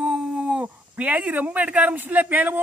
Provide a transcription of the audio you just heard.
பேதி ரொம்ப எடுக்க ஆரம்பிச்சுல பேல.